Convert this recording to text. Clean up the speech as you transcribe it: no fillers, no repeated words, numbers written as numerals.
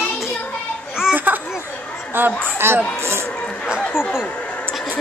Poo poo.